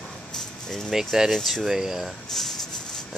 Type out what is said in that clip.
And make that into a